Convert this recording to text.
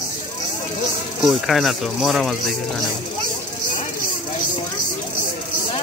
কই খায় না তো, মরা মাছ দেখে খায় না।